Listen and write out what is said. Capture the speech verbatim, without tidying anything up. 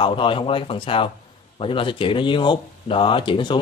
Thôi, không có lấy cái phần sau. Và chúng ta sẽ chuyển nó dưới ngút đó, chuyển nó xuống.